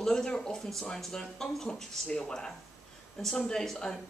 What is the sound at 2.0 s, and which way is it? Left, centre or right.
Speech, centre.